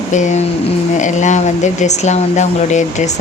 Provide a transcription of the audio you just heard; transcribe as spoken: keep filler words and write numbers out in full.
எல்லாம் வந்து ட்ரெஸ்லாம் வந்து அவங்களுடைய ட்ரெஸ்.